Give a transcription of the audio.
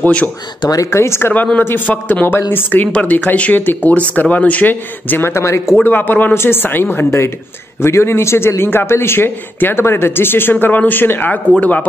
છો. તમારે કંઈ જ કરવાનું નથી, ફક્ત મોબાઈલની સ્ક્રીન પર દેખાય છે તે કોર્સ કરવાનો છે, જેમાં તમારે કોડ વાપરવાનો છે સાઈમ 100. વિડીયોની નીચે જે લિંક આપેલી છે ત્યાં તમારે રજિસ્ટ્રેશન કરવાનું છે અને આ કોડ વાપર.